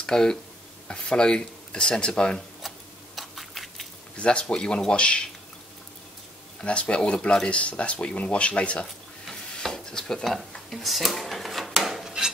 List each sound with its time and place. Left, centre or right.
0.0 s speech: centre
3.2 s a sound: centre
4.2 s speech: left
6.6 s speech: left
9.3 s dishes: centre
10.7 s drawer open or close: centre